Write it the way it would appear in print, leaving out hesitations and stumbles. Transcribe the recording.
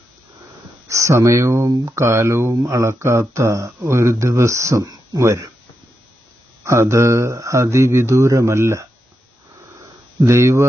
സമയവും കാലവും അളക്കാത്ത ഒരു ദിവസം വരും. അത് അതിവിദൂരമല്ല. ദൈവ.